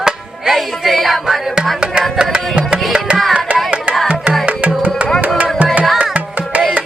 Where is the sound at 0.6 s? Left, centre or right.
Centre.